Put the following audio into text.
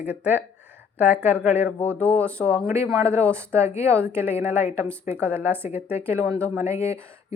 ಸಿಗುತ್ತೆ. ರ್ಯಾಕರ್ಗಳಿರ್ಬೋದು. ಸೊ ಅಂಗಡಿ ಮಾಡಿದ್ರೆ ಹೊಸದಾಗಿ ಅದಕ್ಕೆಲ್ಲ ಏನೆಲ್ಲ ಐಟಮ್ಸ್ ಬೇಕು ಅದೆಲ್ಲ ಸಿಗುತ್ತೆ. ಕೆಲವೊಂದು ಮನೆಗೆ.